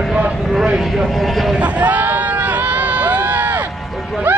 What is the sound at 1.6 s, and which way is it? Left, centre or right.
Crowd, right.